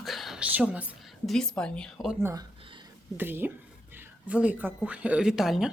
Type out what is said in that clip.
Що в нас? Дві спальні. Одна, дві. Велика кухня, вітальня.